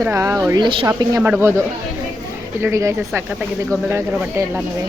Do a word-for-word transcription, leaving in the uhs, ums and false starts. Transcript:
ಒಳ್ಳೆ ಶಾಪಿಂಗೇ ಮಾಡ್ಬೋದು. ಇಲ್ಲಿ ನೋಡಿ ಗೈಸ್, ಸಖತ್ತಾಗಿದೆ ಗೊಂಬೆಗಳಿಗಿರೋ ಬಟ್ಟೆ ಎಲ್ಲನೂ.